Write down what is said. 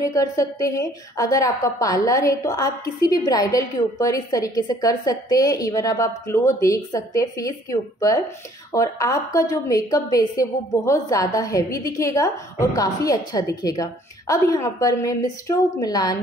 कर सकते हैं। अगर आपका पार्लर है तो आप किसी भी ब्राइडल के ऊपर इस तरीके से कर सकते हैं। इवन अब आप ग्लो देख सकते हैं फेस के ऊपर और आपका जो मेकअप बेस है वो बहुत ज़्यादा हैवी दिखेगा और काफ़ी अच्छा दिखेगा। अब यहाँ पर मैं मिस्टर ऑफ मिलान।